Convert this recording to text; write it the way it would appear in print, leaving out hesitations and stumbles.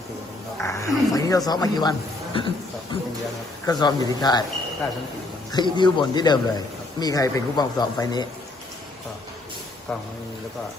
ไฟต์นี้เราซ้อมมากี่วัน 1 เดือนครับ ก็ซ้อมอยู่ที่ค่าย ค่ายสันติครับ อยู่ที่อุบลที่เดิมเลย มีใครเป็นผู้บังซ้อมไฟต์นี้ ก็กล้องมีแล้วก็